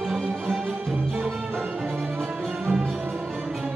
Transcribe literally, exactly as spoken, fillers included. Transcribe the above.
(no speech)